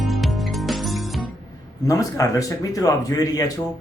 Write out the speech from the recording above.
નમસ્કાર દર્શક મિત્રો, આપ જોઈ રહ્યા છો.